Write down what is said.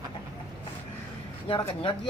Nyara kenyot.